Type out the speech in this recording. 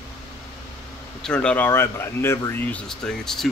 It turned out all right, but I never use this thing. It's too